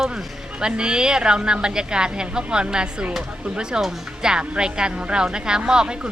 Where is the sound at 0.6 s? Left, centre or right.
Right.